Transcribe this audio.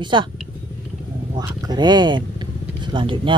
Bisa. Wah, keren. Selanjutnya.